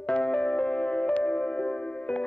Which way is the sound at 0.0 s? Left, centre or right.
Left.